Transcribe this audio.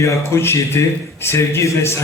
Koçyiğit'i sevgi ve